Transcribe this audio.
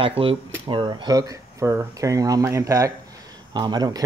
Loop or a hook for carrying around my impact. I don't carry.